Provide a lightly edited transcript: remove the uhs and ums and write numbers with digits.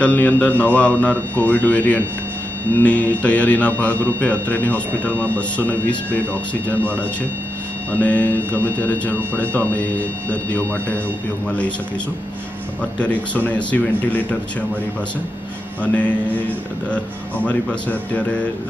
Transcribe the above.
હોસ્પિટલની અંદર નવા આવનાર કોવિડ વેરિયન્ટની તૈયારીના ભાગરૂપે અત્રેની હોસ્પિટલમાં 220 બેડ ઓક્સિજનવાળા છે અને ગમે ત્યારે જરૂર પડે તો અમે એ દર્દીઓ માટે ઉપયોગમાં લઈ શકીશું. અત્યારે 180 વેન્ટિલેટર છે અમારી પાસે અને અમારી પાસે અત્યારે.